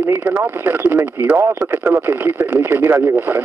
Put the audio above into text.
Y me dice, no, pues eres un mentiroso, que todo lo que dijiste. Le dije, mira, Diego, para